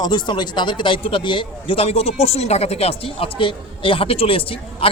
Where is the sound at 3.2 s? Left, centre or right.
Left.